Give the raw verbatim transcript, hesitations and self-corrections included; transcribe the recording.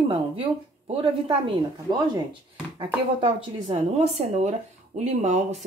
Limão, viu? Pura vitamina, tá bom, gente? Aqui eu vou estar utilizando uma cenoura, o limão, você